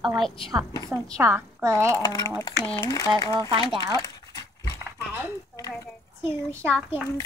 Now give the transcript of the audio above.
A white some chocolate. I don't know what's name, but we'll find out. Okay, so there's two Shopkins.